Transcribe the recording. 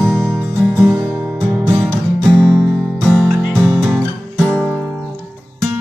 (no speech)